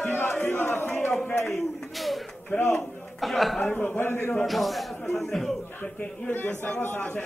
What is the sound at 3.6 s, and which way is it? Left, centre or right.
Speech, left.